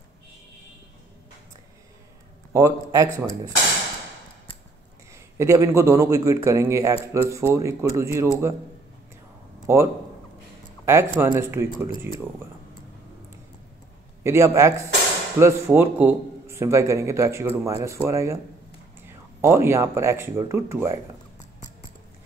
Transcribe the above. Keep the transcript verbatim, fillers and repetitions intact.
और x minus two. यदि आप इनको दोनों को इक्वेट करेंगे x plus four equal to zero होगा और x minus two equal to zero होगा। यदि आप x plus four को सिंप्लीफाई करेंगे तो x equal to minus four आएगा और यहाँ पर x equal to to आएगा।